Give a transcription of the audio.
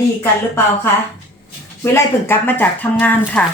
ดีกันหรือเปล่าคะ วิไลเพิ่งกลับมาจากทำงานค่ะ